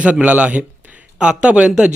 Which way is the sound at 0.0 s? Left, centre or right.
Right.